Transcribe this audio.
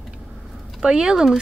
Поели мы.